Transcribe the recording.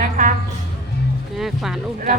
นะคะ ควานอุ้ม